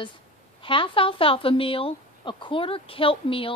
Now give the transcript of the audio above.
Half alfalfa meal, a quarter kelp meal,